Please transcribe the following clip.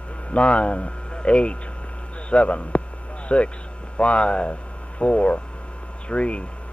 9, 8, 7, 6, 5, 4, 3.